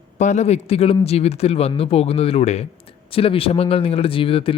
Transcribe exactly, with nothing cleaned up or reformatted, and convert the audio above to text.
പല വ്യക്തികളും ജീവിതത്തിൽ വന്നു പോകുന്നതിലൂടെ ചില വിഷമങ്ങൾ നിങ്ങളുടെ ജീവിതത്തിൽ.